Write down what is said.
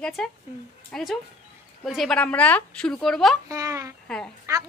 ঠিক আছে? কিছু বলছি, এবার আমরা শুরু করব। হ্যাঁ। হ্যাঁ।